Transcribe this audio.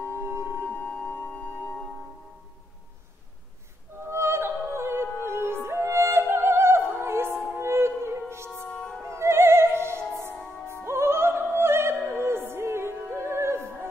Von eurer Sünde weiß er nichts, nichts, von eurer Sünde.